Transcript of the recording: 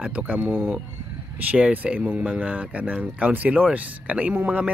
Ato ka mo share sa imong mga kanang counselors, kanang imong mga.